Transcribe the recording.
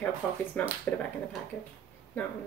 How coffee smells. Put it back in the package. No.